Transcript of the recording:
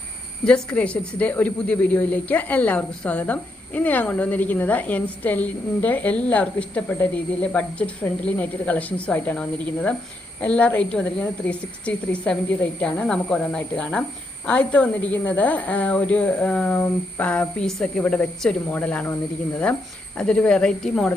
Just ക്രിയേഷൻസിന്റെ ഒരു പുതിയ വീഡിയോയിലേക്ക് എല്ലാവർക്കും സ്വാഗതം. ഇന്ന് ഞാൻ കൊണ്ടുവന്നിരിക്കുന്നത് എൻ സ്റ്റൈലിന്റെ എല്ലാവർക്കും ഇഷ്ടപ്പെട്ട രീതിയിൽ ബഡ്ജറ്റ് ഫ്രണ്ട്ലി നൈറ്റിയുടെ കളക്ഷൻസുമായിട്ടാണ് വന്നിരിക്കുന്നത്. എല്ലാ റേറ്റും വന്നിരിക്കുന്നത് 360, 370 റേറ്റാണ്. നമുക്ക് ഓരോന്നായിട്ട് കാണാം. ആദ്യത്തെ വന്നിരിക്കുന്നത് ഒരു പീസൊക്കെ ഇവിടെ വെച്ചൊരു മോഡലാണ് വന്നിരിക്കുന്നത്. അതൊരു വെറൈറ്റി മോഡൽ.